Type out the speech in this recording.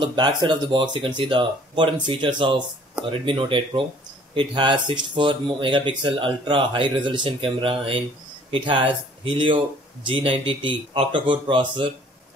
The back side of the box, you can see the important features of Redmi Note 8 Pro. It has 64 megapixel ultra high resolution camera and it has Helio G90T octa-core processor.